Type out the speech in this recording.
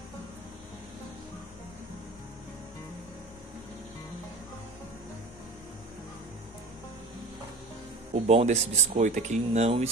O bom desse biscoito é que ele não